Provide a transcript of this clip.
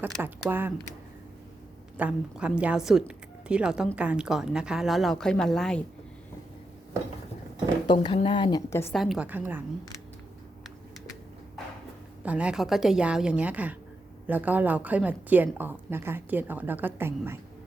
ก็ตัดกว้าง ตามความยาวสุดที่เราต้องการก่อนนะคะ แล้วเราค่อยมาไล่ ตรงข้างหน้าเนี่ยจะสั้นกว่าข้างหลัง ตอนแรกเขาก็จะยาวอย่างเงี้ยค่ะ แล้วก็เราค่อยมาเจียนออกนะคะ เจียนออกแล้วก็แต่งใหม่